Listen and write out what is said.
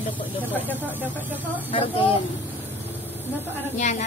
Duko, duko. Duko, duko, duko, duko. Arog kayan. Duko, arog. Yan.